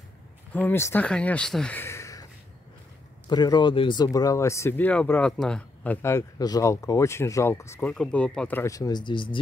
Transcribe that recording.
Ну, места, конечно, природа их забрала себе обратно, а так жалко, очень жалко, сколько было потрачено здесь.